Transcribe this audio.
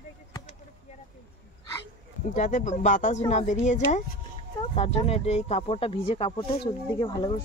যাতে বাতাস না বেরিয়ে যায় তার জন্য এটা এই কাপড়টা, ভিজে কাপড়টা চতুর্দিকে ভালো করে।